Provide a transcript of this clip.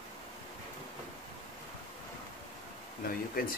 Now you can see.